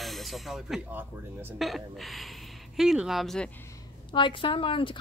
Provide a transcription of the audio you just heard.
So probably pretty awkward in this environment. He loves it. Like someone's.